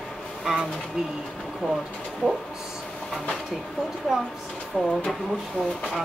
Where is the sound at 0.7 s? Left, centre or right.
Centre.